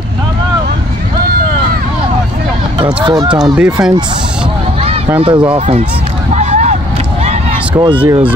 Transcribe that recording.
That's Frogtown defense, Panthers offense. Score 0-0.